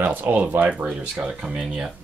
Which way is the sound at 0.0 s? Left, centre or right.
Centre.